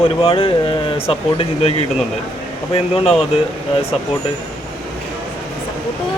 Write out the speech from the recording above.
ഒരുപാട് സപ്പോർട്ട് ജിന്റോയ്ക്ക് കിട്ടുന്നുണ്ട്. അപ്പോൾ എന്തുകൊണ്ടാവും അത് സപ്പോർട്ട്? സപ്പോർട്ട്.